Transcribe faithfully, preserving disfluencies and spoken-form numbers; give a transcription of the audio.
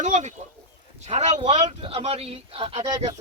আমি করব? সারা ওয়ার্ল্ড আমার আগায় গেছে।